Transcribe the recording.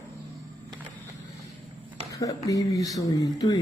ခတ်ပြီးပြီဆိုရင်တွေ့။